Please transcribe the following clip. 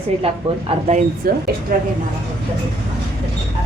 साईडला आपण अर्धा इंच एक्स्ट्रा घेणार आहोत. तर.